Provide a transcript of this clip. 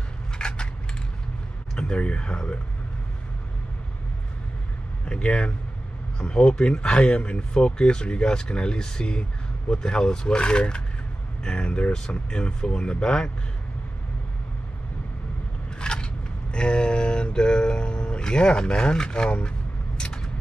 And there you have it. Again, I'm hoping I am in focus, or you guys can at least see what the hell is what here. And there's some info in the back. And yeah, man.